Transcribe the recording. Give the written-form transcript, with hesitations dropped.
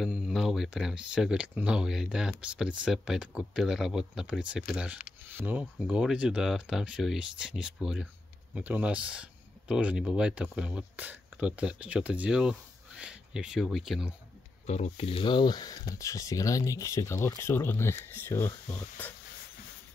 Новый прям, все, говорит, новый, да, с прицепа, это купил, работать на прицепе даже. Ну, в городе, да, там все есть, не спорю. Вот у нас тоже не бывает такое, вот кто-то что-то делал и все выкинул. В коробке лежало, это шестигранники, все головки сорваны, все вот.